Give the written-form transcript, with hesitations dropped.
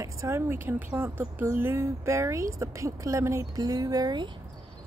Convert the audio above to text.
Next time we can plant the blueberries, the pink lemonade blueberry.